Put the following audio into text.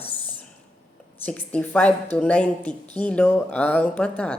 65 to 90 kilo ang patatas.